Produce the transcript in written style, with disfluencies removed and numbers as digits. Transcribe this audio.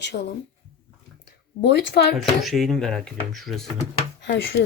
Açalım. Boyut farkı. Ha, şu şeyini merak ediyorum, şurasını. Ha, şurası.